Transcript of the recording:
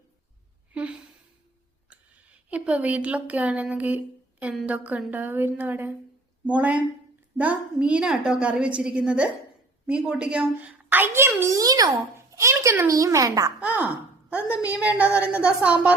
ഇപ്പൊ വീട്ടിലൊക്കെ ആണെങ്കിൽ എന്തൊക്കെ ഉണ്ടാവുന്നു അവിടെ? മോളെ, ദാ മീനാട്ടോ കറി വെച്ചിരിക്കുന്നത്. മീൻ കൂട്ടിക്കോ. അയ്യേ, മീനോ? എനിക്കൊന്നും മീൻ വേണ്ട. ആ, അതെന്താ മീൻ വേണ്ടെന്ന് പറയുന്നത്? ആ സാമ്പാർ.